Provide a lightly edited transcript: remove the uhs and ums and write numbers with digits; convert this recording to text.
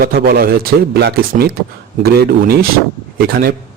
কথা বলা হয়েছে black Smith, grade 19। এখানে।